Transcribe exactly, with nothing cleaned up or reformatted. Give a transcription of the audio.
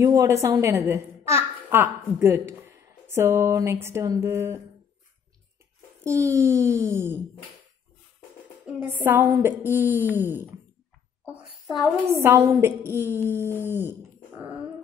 யூவோட sound என்னது? அ. ஆ, good. So next வந்து இ. இந்த sound E. Sound. Sound E.